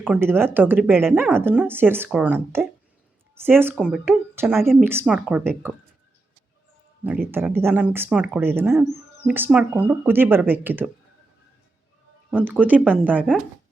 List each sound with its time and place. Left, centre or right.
0.0 s speech: centre
7.3 s speech: centre
12.3 s speech: centre